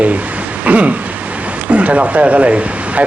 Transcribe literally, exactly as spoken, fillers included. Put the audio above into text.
ท่านดรก็เลยให้